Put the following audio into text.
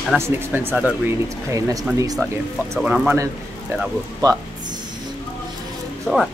And that's an expense I don't really need to pay unless my knees start getting fucked up when I'm running, then I will. But it's all right.